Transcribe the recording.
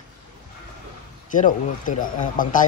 Chế độ tự động bằng tay.